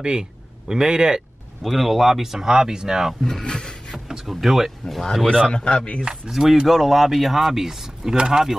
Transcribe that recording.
We made it. We're gonna go lobby some hobbies now. Let's go do it. Lobby do it up. Some hobbies. This is where you go to lobby your hobbies. You go to Hobby.